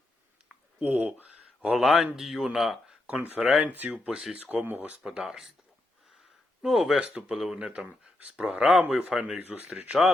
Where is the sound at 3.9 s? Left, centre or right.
Centre.